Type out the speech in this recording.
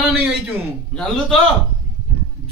ନାଇଁ ଆଇଛୁଁ। ଜାନଲୁ ତ?